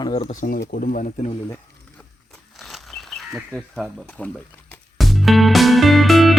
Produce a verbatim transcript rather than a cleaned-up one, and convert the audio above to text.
വേറെ പ്രശ്നങ്ങൾ. കൊടും വനത്തിനുള്ളിലെ നെക്ലേസ് ഹാർബർ കൊമ്പൈ.